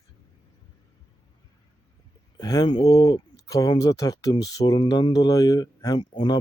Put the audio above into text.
Hem o kafamıza taktığımız sorundan dolayı hem ona.